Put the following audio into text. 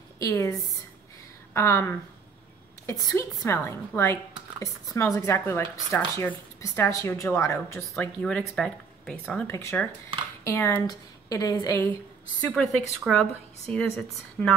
is, it's sweet smelling. Like, it smells exactly like pistachio gelato, just like you would expect based on the picture. And it is a super thick scrub. You see this? It's